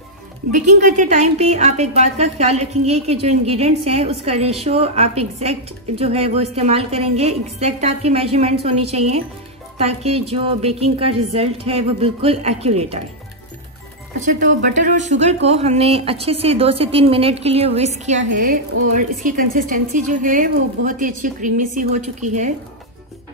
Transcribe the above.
Baking करते time पे आप एक बात का ख्याल रखेंगे कि जो इंग्रेडिएंट्स हैं उसका रेशो आप एग्जैक्ट जो है वो इस्तेमाल करेंगे, एग्जैक्ट आपकी मेजरमेंट्स होनी चाहिए ताकि जो बेकिंग का रिजल्ट है वो बिल्कुल एक्यूरेट आए। अच्छा, तो बटर और शुगर को हमने अच्छे से 2 से 3 मिनट के लिए विस्क किया है और इसकी कंसिस्टेंसी जो है वो बहुत ही अच्छी क्रीमी सी हो चुकी है।